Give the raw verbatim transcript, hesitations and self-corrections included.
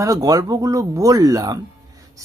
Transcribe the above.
গল্পগুলো বললাম।